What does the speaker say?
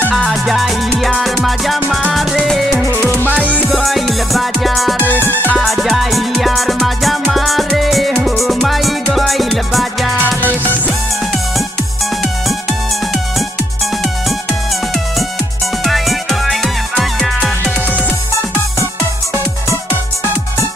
आ जाई यार मजा मारे हो माई गइल बाजार। आ जाई यार मजा मारे हो माई गइल बाजार।